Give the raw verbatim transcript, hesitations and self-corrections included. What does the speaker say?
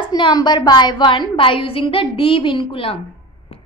Number by one by using the D vinculum.